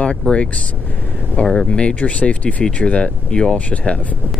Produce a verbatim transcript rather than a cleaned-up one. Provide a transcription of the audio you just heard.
Brakes are a major safety feature that you all should have.